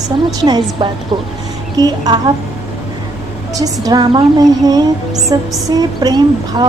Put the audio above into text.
समझना इस बात को कि आप जिस ड्रामा में हैं सबसे प्रेम भाव।